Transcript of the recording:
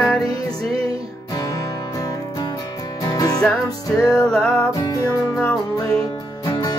Easy, 'cause I'm still up feeling lonely.